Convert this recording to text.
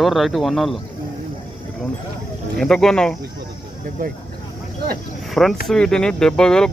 ఎవరు రైతు కొన్నాళ్ళు? ఎంత కొన్నావు? 70. ఫ్రెండ్స్, వీటిని 70,000.